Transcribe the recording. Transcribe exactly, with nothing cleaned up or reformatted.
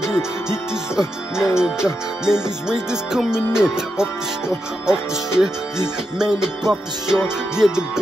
Yeah, he just uh, man, uh, man, these waves that's coming in off the shore, off the shore, yeah, man, above the shore, yeah, the.